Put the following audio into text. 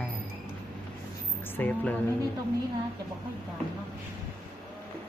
เซฟเลย อ๋อ นี่ตรงนี้นะ จะบ่ค่อยจ๋ำเนาะ